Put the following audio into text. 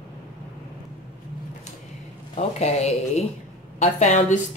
Okay, I found this